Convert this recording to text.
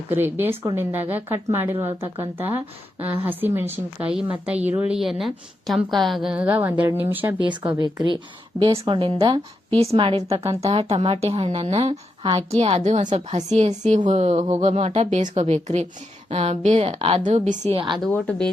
ಬೇಯಿಸ್ಕೊಂಡಿಂದಾಗ cut ಮಾಡಿರತಕ್ಕಂತಹ ಹಸಿ ಮೆಣಸಿನ್ಕಾಯಿ ಮತ್ತು ಈರುಳ್ಳಿಯನ್ನು ಕೆಂಪಾಗ ಒಂದೆರಡು ನಿಮಿಷ ಬೇಯಿಸ್ಕೋಬೇಕ್ರಿ. ಬೇಯಿಸ್ಕೊಂಡಿಂದ ಪೀಸ್ ಮಾಡಿರ್ತಕ್ಕಂತಹ ಟಮಾಟೆ ಹಣ್ಣನ್ನು ಹಾಕಿ ಅದು ಒಂದು ಸ್ವಲ್ಪ ಹಸಿ ಹಸಿ ಹೋಗೋ ಮಟ್ಟ ಬೇಯಿಸ್ಕೋಬೇಕ್ರಿ. ಅದು ಬಿಸಿ ಅದು ಒಟ್ಟು.